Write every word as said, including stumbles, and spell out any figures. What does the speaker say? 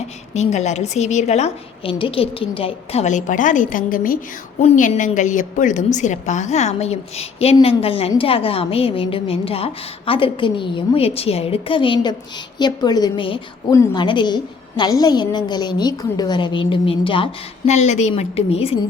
நீங்கள் அருள் செய்வீர்களா என்று கேட்கின்றாய். கவலைப்படாதே தங்கமே, உன் எண்ணங்கள் எப்பொழுதும் சிறப்பாக அமையும். எண்ணங்கள் நன்றாக அமைய வேண்டும் என்றால் அதற்கு நீயும் முயற்சி எடுக்க வேண்டும். எப்பொழுதுமே உன் மனதில் நல்ல எண்ணங்களை நீ கொண்டு வர வேண்டும் என்றால் நல்லதை மட்டுமே சிந்தி.